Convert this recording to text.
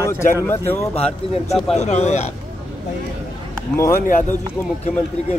जनमत है वो भारतीय जनता पार्टी यार मोहन यादव जी को मुख्यमंत्री के।